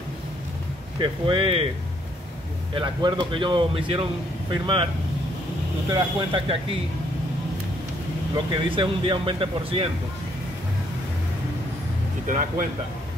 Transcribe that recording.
Que fue el acuerdo que ellos me hicieron firmar. Tú te das cuenta que aquí lo que dice es un día un 20%. Si te das cuenta.